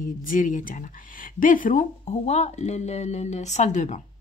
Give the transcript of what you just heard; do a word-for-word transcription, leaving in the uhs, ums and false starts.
الجزيريه تاعنا. Bathroom هو ال salle de bain.